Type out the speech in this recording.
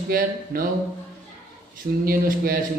Square 9, શૂન્યનો square.